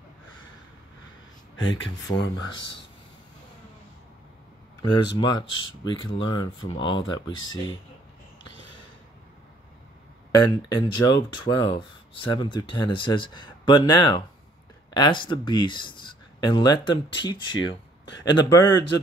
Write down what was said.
and conform us. There's much we can learn from all that we see. And in Job 12, 7 through 10, it says, "But now, ask the beasts, and let them teach you, and the birds of